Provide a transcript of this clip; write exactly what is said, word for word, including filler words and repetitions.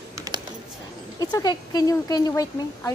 It's fine. It's okay. Can you can you wait me? I